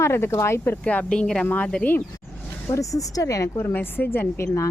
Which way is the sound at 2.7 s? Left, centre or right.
Left.